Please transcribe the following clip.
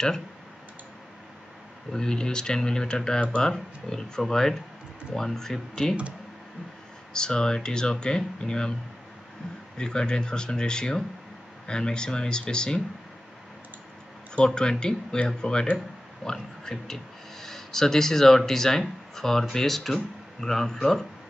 We will use 10 millimeter dia bar. We will provide 150. So it is okay. Minimum required reinforcement ratio and maximum spacing 420. We have provided 150. So this is our design for base to ground floor.